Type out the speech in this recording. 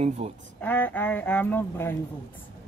Votes. I am not buying votes.